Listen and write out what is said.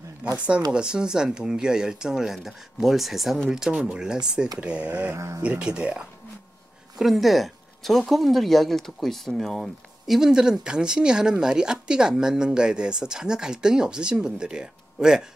박사모가 순수한 동기와 열정을 한다. 뭘 세상 물정을 몰랐어요. 그래. 이렇게 돼요. 그런데 제가 그분들 이야기를 듣고 있으면 이분들은 당신이 하는 말이 앞뒤가 안 맞는가에 대해서 전혀 갈등이 없으신 분들이에요. 왜?